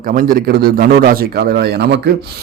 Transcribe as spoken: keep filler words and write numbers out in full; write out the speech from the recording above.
அமைந்திருக்கிறது தனுராசிக்காரராய நமக்கு.